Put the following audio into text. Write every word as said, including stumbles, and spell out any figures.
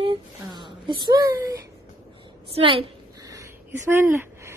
Smile. Smile. Smile na.